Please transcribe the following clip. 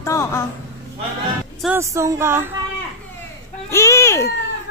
到啊，这松糕，一。